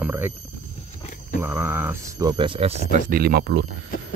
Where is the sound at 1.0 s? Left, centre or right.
Left.